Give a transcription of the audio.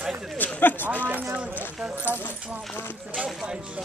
All I know is that those buzzards want worms.